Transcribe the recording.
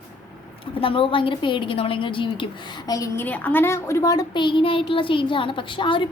അപ്പം നമ്മൾ ഭയങ്കര പേടിക്കും, നമ്മളെങ്ങനെ ജീവിക്കും അല്ലെങ്കിൽ ഇങ്ങനെ, അങ്ങനെ ഒരുപാട് പെയിനായിട്ടുള്ള ചേഞ്ചാണ്. പക്ഷേ ആ ഒരു